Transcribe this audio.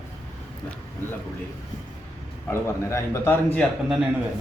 നല്ല പുള്ളി ആള് പറഞ്ഞുതരാം. 56 ഇഞ്ച് ഇറക്കം തന്നെയാണ് വരുന്നത്.